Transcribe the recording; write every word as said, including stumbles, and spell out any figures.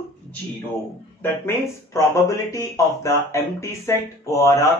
zero. That means probability of the empty set O R R.